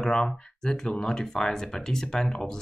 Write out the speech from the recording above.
That will notify the participant of the